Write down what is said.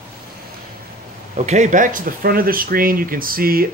Okay, back to the front of the screen, you can see